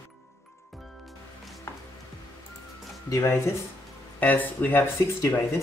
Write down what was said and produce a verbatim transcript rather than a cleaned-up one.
Devices, as we have six devices.